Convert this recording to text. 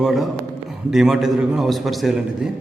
డిమార్ట్ ఎదురుగా house for sale అండి ఇది.